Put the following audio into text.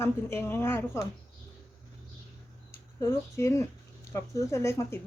ทำกินเองง่ายๆทุกคน ซื้อลูกชิ้นกับซื้อเส้นเล็กมาติด